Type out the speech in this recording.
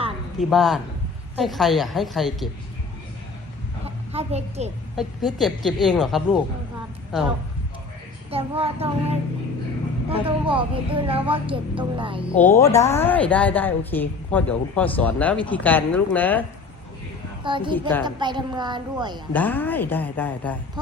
ที่บ้าน ให้ใครอ่ะ ให้ใครเก็บ ให้เพชรเก็บ ให้เพชรเก็บเก็บเองเหรอครับลูก ครับ อ้าว แต่พ่อต้องให้พ่อต้องบอกเพชรด้วยนะว่าเก็บตรงไหน โอ้ได้ได้ได้โอเคคุณพ่อเดี๋ยวคุณพ่อสอนนะ วิธีการนะลูกนะ ตอนที่เพชรจะไปทำงานด้วยอะ ได้ได้ได้ได้